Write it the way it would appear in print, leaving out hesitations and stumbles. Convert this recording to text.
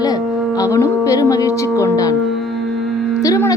அவனும் பெருமகிழ்ச்சி கொண்டான். திருமண.